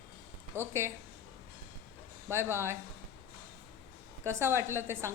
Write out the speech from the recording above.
Okay, bye bye. कसा वाटलं ते सांगा.